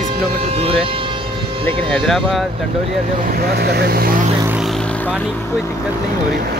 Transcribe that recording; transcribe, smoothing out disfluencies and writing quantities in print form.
Kilometre दूर है, लेकिन हैदराबाद टंडो अल्लाहयार जब हम क्रॉस कर रहे हैं तो वहाँ पे पानी की कोई दिक्कत नहीं हो रही।